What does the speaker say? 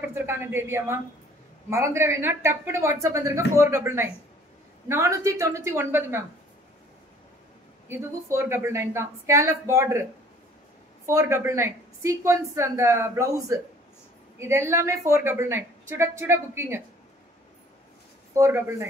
கொடுத்துருக்காங்க தேவியா மேம். மறந்துட வேணா, டப்புன்னு வாட்ஸ்அப் வந்துருங்க. 499, 499 மேம். இதுவும் 499 தான். Scallop border 499. Sequence அந்த பிளவுஸ் இது எல்லாமே 499. சுட சுட புக்கிங் 499.